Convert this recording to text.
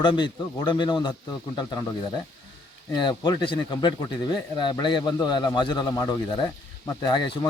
ಗೋಡಂಬಿ ಇತ್ತು, ಗೋಡಂಬಿನೂ ಒಂದು 10 ಕ್ವಿಂಟಲ್ ತಗೊಂಡೋಗಿದ್ದಾರೆ. ಪೊಲೀಸ್ ಸ್ಟೇಷನಿಗೆ ಕಂಪ್ಲೇಂಟ್ ಕೊಟ್ಟಿದ್ದೀವಿ. ಬೆಳಗ್ಗೆ ಬಂದು ಎಲ್ಲ ಮಾಜೂರೆಲ್ಲ ಮಾಡಿ ಹೋಗಿದ್ದಾರೆ. ಮತ್ತು ಹಾಗೆ ಶಿವಮೊಗ್ಗ.